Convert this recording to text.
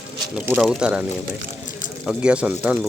અને પૂરા ઉતારા નહીં ભાઈ. 1103.